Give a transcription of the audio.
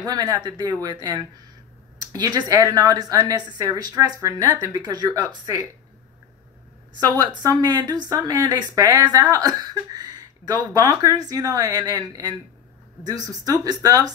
Women have to deal with, and you're just adding all this unnecessary stress for nothing because you're upset. So what some men do, some men, they spaz out, go bonkers, you know, and do some stupid stuff.